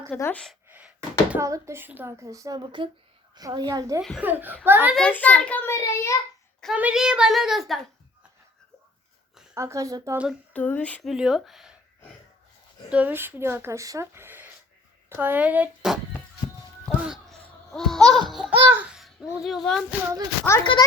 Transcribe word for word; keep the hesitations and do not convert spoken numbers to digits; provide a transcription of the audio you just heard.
Arkadaş. Tarık da şurada arkadaşlar. Bakın geldi. Bana Arkadaşlar. göster kamerayı. Kamerayı bana göster. Arkadaşlar Tarık dövüş biliyor. Dövüş biliyor arkadaşlar. Tarık. Ah, ah, ah. Ne oluyor lan Tarık? Arkadaş.